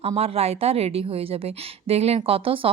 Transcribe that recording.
আমার রায়তা রেডি হয়ে যাবে। দেখলেন কত।